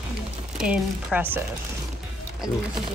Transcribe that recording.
Impressive.